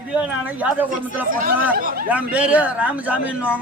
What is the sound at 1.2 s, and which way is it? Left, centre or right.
Speech, right.